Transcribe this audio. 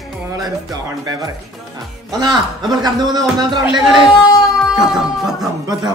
Stone paper. ഒന്നാ നമ്മൾ കടന്നു പോകുന്ന ഒന്നാമത്തെ റൗണ്ടിലേക്കാണ്. കഥം പതം പതം.